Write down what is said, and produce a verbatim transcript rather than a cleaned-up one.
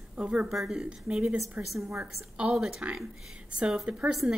Overburdened. Maybe this person works all the time. So if the person that